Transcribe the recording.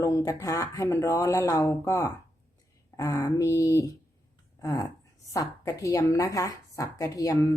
ลงกระทะให้มันร้อนแล้วเราก็ มี สับกระเทียมนะคะ สับกระเทียม